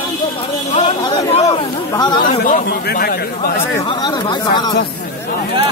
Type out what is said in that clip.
बाहर आ रहे हैं भाई, बाहर आ रहे हैं।